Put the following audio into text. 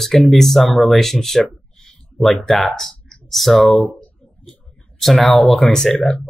There's going to be some relationship like that. So now what can we say that?